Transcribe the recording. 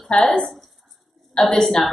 Because of this number.